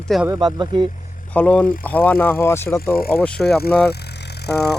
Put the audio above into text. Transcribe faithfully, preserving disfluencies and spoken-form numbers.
হবে, বাদবাকি ফলন হওয়া না হওয়া সেটা তো অবশ্যই আপনার।